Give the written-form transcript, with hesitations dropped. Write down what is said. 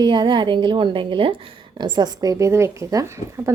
ചെയ്യാതെ ആരെങ്കിലും ഉണ്ടെങ്കിൽ സബ്സ്ക്രൈബ് ചെയ്ത് വെക്കുക. അപ്പം.